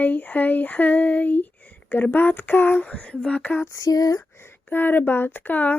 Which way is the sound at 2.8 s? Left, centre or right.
Left.